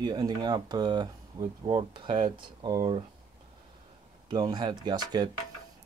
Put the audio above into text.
You're ending up with warped head or blown head gasket.